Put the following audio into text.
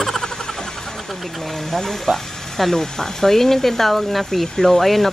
Ang tubig na yan. Sa lupa. Sa lupa. So, yun yung tinatawag na free flow. Ayun na.